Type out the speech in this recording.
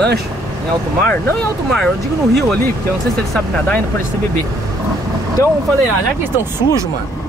Lancha em alto mar. Não em alto mar, eu digo no rio ali, porque eu não sei se eles sabem nadar ainda, pode ser bebê. Então eu falei, ah, já que eles estão sujos, mano,